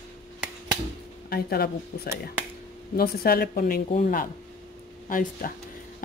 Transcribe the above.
Ahí está la pupusa ya. No se sale por ningún lado. Ahí está.